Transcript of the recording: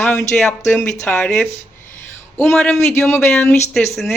Daha önce yaptığım bir tarif. Umarım videomu beğenmiştirsiniz.